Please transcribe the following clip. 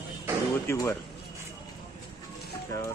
युवतीवर तिच्यावर.